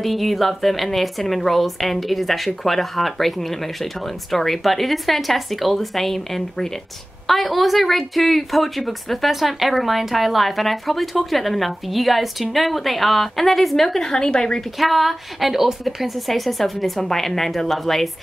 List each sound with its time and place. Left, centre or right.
0.0 s a woman's voice: centre
14.1 s speech: left
14.8 s a woman's voice: centre